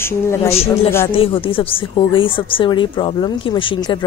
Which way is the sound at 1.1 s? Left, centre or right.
Left.